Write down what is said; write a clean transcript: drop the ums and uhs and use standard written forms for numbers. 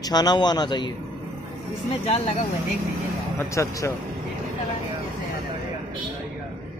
छाना हुआ आना चाहिए। इसमें जाल लगा हुआ है, देख लीजिए। अच्छा।